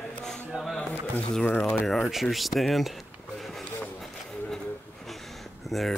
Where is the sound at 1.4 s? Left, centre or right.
Left.